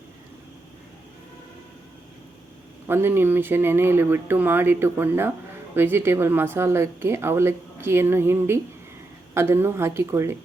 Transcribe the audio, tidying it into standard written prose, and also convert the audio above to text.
ಒಂದು ನಿಮಿಷ ನೆನೆಯಲು ಬಿಟ್ಟು ಮಾಡಿಟ್ಟುಕೊಂಡ ವೆಜಿಟೇಬಲ್ ಮಸಾಲಕ್ಕೆ ಅವಲಕ್ಕಿಯನ್ನು ಹಿಂಡಿ ಅದನ್ನು ಹಾಕಿಕೊಳ್ಳಿ.